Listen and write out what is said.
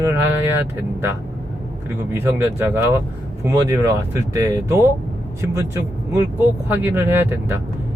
해야 된다. 그리고 미성년자가 부모님이랑 왔을 때에도 신분증을 꼭 확인을 해야 된다.